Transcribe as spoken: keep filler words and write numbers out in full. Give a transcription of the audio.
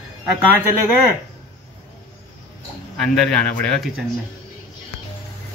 अरे कहाँ चले गए? अंदर जाना पड़ेगा किचन में।